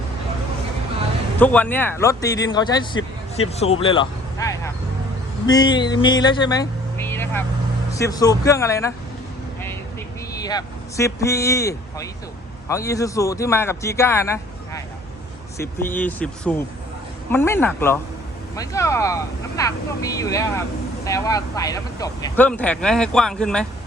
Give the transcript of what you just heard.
ทุกวันเนี้ยรถตีดินเขาใช้10สูบเลยเหรอ ใช่ครับ มีแล้วใช่ไหม มีนะครับ 10สูบเครื่องอะไรนะ ไอ้10 PE ครับ 10 PE ของอีสุ ของ Isuzu ที่มากับจีก้านะ ใช่ครับ 10 PE 10 สูบ มันไม่หนักเหรอ มันก็น้ำหนักก็มีอยู่แล้วครับ แต่ว่าใส่แล้วมันจบไง เพิ่ม track ไหมให้กว้างขึ้นไหม